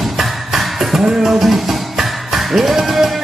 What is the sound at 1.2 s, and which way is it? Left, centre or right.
Music, centre.